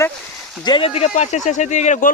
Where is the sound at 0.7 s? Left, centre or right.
Left.